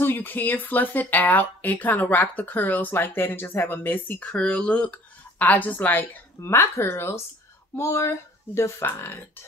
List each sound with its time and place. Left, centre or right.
0.0 s speech: left
4.3 s speech: centre
6.4 s speech: left